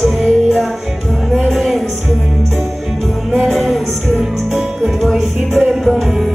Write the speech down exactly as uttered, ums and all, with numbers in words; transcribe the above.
Aceea numele îți cânt, numele îți cânt, cât voi fi pe pământ.